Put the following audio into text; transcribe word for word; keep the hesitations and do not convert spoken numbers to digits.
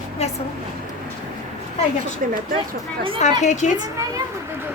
Vəssalam. Hə, yaxşı. Demədi, çox. Arxaya keç.